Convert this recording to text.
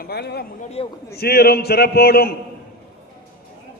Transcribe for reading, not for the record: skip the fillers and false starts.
சீரும் சிறப்போடும்.